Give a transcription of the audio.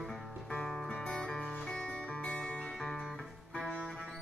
(no speech)